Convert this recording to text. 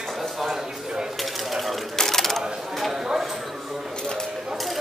That's fine.